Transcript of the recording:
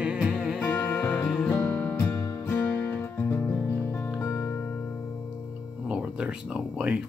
Lord, there's no way